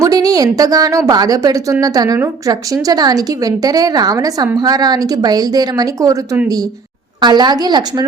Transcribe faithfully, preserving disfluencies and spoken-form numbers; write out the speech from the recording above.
రాముడిని ఎంతగానో బాధ పెడుతున్న తనను రక్షించడానికి వెంటనే రావణ సంహారానికి బయలుదేరమని కోరుతుంది. అలాగే లక్ష్మణుడు.